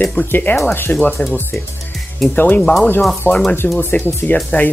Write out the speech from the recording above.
Porque ela chegou até você. Então, o inbound é uma forma de você conseguir atrair.